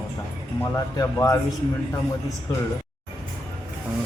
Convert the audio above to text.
होता. मला त्या 22 मिनटामध्येच कळलं.